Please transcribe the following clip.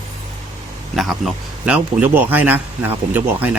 นะครับเนาะแล้วผมจะบอกให้นะครับ ผมจะบอกให้นะ